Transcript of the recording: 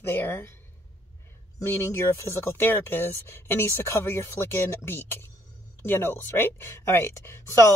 There, meaning you're a physical therapist, it needs to cover your flicking beak, your nose, right? All right. So